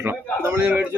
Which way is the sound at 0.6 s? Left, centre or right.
Right.